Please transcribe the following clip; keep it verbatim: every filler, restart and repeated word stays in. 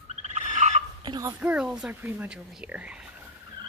And all the girls are pretty much over here.